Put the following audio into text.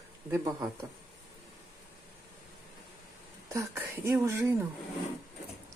Небагато. Так, і ожину.